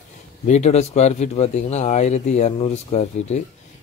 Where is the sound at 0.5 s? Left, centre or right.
Left.